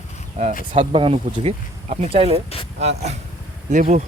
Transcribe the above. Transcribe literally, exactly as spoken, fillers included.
ছাদ বাগান উপযোগী। আপনি চাইলে লেবু।